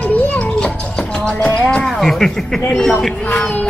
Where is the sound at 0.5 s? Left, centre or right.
Centre.